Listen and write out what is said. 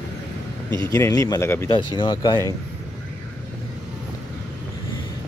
Ni siquiera en Lima, la capital, sino acá en